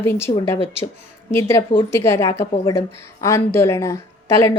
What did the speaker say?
ఉండవచ్చు. నిద్ర పూర్తిగా రాకపోవడం, ఆందోళన, తలనొప్పి.